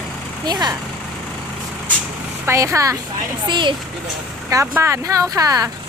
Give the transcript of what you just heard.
นี่ค่ะ ไปค่ะ FC กลับบ้านเฮาค่ะ